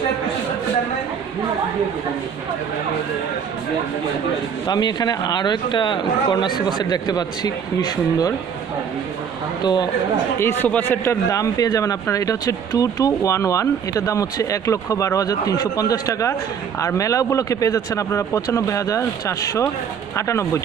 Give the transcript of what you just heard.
তো আমি এখানে আরও একটা corner sofa set দেখতে পাচ্ছি, খুবই সুন্দর। তো এই সোফা সেটটার দাম পেয়ে যাবেন আপনারা, এটা হচ্ছে 2211, এটার দাম হচ্ছে 1,12,350 টাকা। আর মেলা উপলক্ষে পেয়ে যাচ্ছেন আপনারা 95,498।